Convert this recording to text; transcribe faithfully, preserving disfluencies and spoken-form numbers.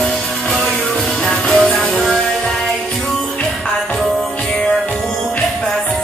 For you, not 'cause a girl like you, I don't care who passes.